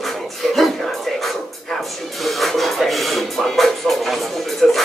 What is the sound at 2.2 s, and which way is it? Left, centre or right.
Music, centre.